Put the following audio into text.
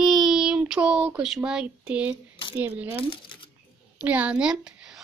Çok hoşuma gitti diyebilirim. Yani.